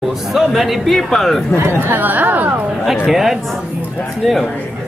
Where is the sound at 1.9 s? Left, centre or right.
Right.